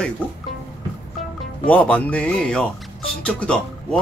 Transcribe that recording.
이거? 와, 맞네. 야, 진짜 크다. 와.